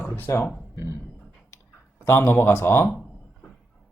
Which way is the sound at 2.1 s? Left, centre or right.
Left.